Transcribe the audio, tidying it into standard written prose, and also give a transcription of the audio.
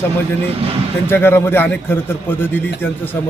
समाजाने त्यांच्या घरामध्ये अनेक खरं तर पदं दिली, त्यांचं समाज.